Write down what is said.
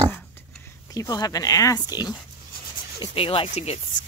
People have been asking if they like to get